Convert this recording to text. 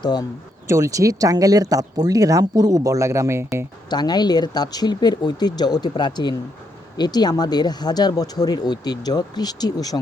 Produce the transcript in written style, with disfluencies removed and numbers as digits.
চলছি টাঙ্গাইলের তাঁতপল্লী রামপুর ও বল্লা গ্রামে। টাঙ্গাইলের তাঁতশিল্পের ঐতিহ্য অতি প্রাচীন। এটি আমাদের হাজার বছরের ঐতিহ্য, কৃষ্টি ও।